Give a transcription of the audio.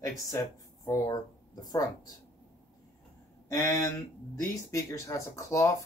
except for the front. And these speakers has a cloth